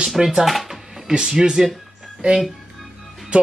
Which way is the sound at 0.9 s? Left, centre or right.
Centre.